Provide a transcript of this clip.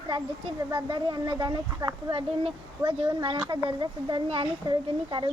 राज्याची जबाबदारी अन्नधान्याची पातळी वाढविणे व जीवनमानाचा दर्जा सुधारणे आणि सार्वजनिक आरोग्य.